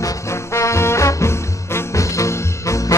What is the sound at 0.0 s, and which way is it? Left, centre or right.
Music, left.